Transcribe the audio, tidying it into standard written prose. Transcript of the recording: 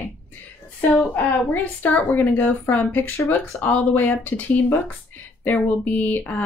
So we're going to start. We're going to go from picture books all the way up to teen books. There will be